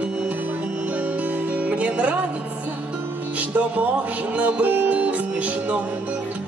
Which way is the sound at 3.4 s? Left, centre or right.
Right.